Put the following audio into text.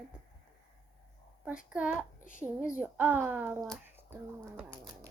Başka şeyimiz yok. Aa, var. Var var var.